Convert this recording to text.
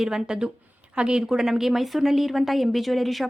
ಇರುವಂಥದ್ದು. ಹಾಗೆ ಇದು ಕೂಡ ನಮಗೆ ಮೈಸೂರಿನಲ್ಲಿ ಇರುವಂಥ MB jewellery shop.